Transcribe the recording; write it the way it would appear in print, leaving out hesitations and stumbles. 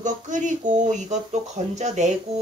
그거 끓이고 이것도 건져내고.